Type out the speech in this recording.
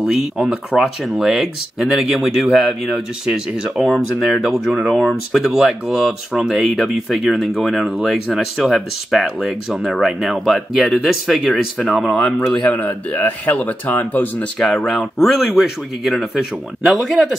Elite on the crotch and legs. And then again, we do have, you know, just his arms in there, double jointed arms with the black gloves from the AEW figure, and then going down to the legs. And then I still have the spat legs on there right now. But yeah, dude, this figure is phenomenal. I'm really having a hell of a time posing this guy around. Really wish we could get an official one. Now, looking at the